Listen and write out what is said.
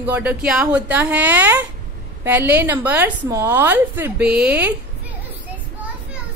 Order क्या होता है? पहले नंबर स्मॉल, फिर बिग, फिर उससे स्मॉल, फिर।